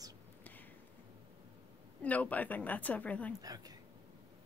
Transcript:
Nope, I think that's everything. Okay.